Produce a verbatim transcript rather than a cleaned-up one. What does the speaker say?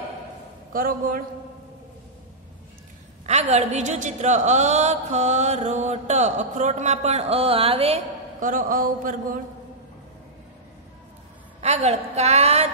કરો ગોળ. આગળ બીજું ચિત્ર અખરોટ. અખરોટમાં પણ અ આવે, કરો અ ઉપર ગોળ. આગળ કા.